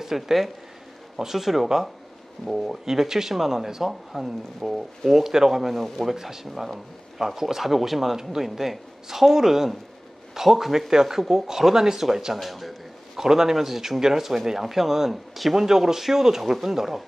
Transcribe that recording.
했을 때 수수료가 뭐 270만 원에서 한 뭐 5억대라고 하면은 540만 원, 450만 원 정도인데, 서울은 더 금액대가 크고 걸어 다닐 수가 있잖아요. 네네. 걸어 다니면서 이제 중개를 할 수가 있는데, 양평은 기본적으로 수요도 적을 뿐더러.